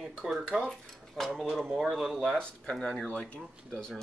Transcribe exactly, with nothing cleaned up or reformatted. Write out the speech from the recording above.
A quarter cup, um, a little more, a little less, depending on your liking. It doesn't